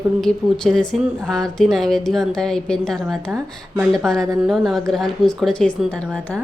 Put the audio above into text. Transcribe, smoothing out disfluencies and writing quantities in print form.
వినాయకుడికి పూజ చేసేసి హారతి నైవేద్యం అంతా అయిపోయిన తర్వాత మండపారాధనలో నవగ్రహాలు పూజ కూడా చేసిన తర్వాత.